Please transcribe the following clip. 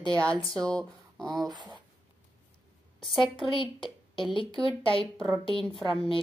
They also secrete a liquid type protein from